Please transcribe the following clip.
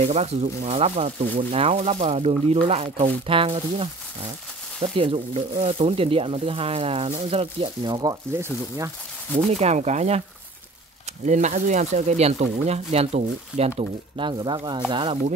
Các bác sử dụng lắp vào tủ quần áo, lắp vào đường đi lối lại, cầu thang các thứ này. Đấy. Rất tiện dụng, đỡ tốn tiền điện, mà thứ hai là nó rất là tiện, nhỏ gọn, dễ sử dụng nhá. 40k một cái nhá. Lên mã giúp em sẽ cái đèn tủ nhá, đèn tủ đang ở bác giá là 40.